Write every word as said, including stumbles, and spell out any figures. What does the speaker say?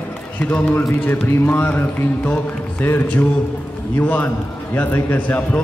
Și domnul viceprimar Pintoc Sergiu Ioan. Iată că se apropie.